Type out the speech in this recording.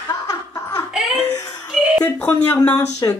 Cette première manche.